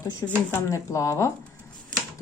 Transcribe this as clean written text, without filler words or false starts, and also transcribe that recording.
Щоб він там не плавав.